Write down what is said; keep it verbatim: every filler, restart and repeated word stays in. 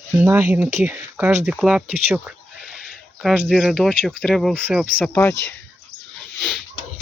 Нагінки, кожний клаптичок, кожний рядочок треба все обсапати.